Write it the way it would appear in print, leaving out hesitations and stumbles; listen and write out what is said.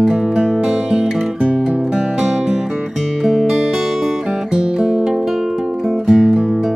(no speech)